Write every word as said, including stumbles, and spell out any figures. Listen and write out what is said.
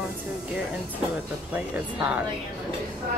To get into it. The plate is hot.